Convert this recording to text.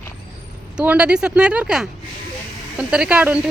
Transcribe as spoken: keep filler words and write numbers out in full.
तोंड दिसत नाहीत बरं का, पण तरी काढून ठेव.